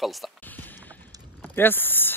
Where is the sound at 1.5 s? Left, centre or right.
Left.